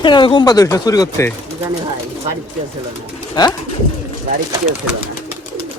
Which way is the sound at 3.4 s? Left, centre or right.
Centre.